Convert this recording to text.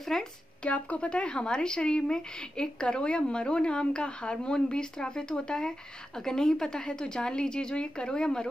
Friends, क्या आपको पता है हमारे शरीर में एक करो या मरो नाम का हार्मोन भी स्रावित होता है? अगर नहीं पता है तो जान लीजिए, जो ये करो या मरो।